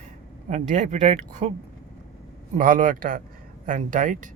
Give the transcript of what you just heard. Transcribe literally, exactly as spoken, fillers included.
DIP ডাইট খুব ভালো একটা ডাইট।